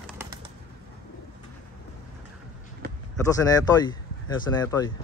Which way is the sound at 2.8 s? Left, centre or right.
Right.